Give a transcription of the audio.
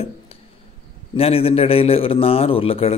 ഞാൻ ഇതിന്റെ ഇടയിൽ ഒരു 4 ഉരുളക്കിഴങ്ങ്.